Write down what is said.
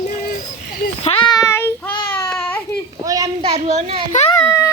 Hi. Hi. ওই আমি দারুণ।